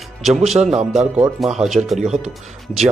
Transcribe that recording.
જંબુસર નામદાર કોર્ટમાં હાજર કર્યો હતો, જ્યાં.